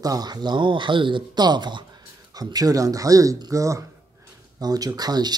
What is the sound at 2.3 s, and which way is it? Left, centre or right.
Speech, right.